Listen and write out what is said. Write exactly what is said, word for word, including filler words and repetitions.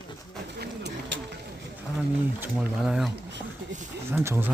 사람이 정말 많아요. 산 정상.